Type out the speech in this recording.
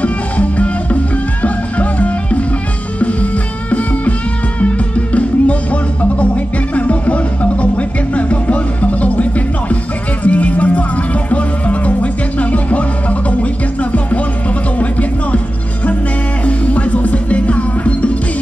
มงคลเปิดประตูให้เปียกหน่อยมงคลเปิดประตูให้เปียกหน่อยมงคลเปิดประตูให้เปียกหน่อยเอทีหวานหวานมงคลเปิดประตูให้เปียกหน่อยมงคลเปิดประตูให้เปียกหน่อยมงคลเปิดประตูให้เปียกหน่อยฮันแน่ไม่ส่งเสียงเลยนะ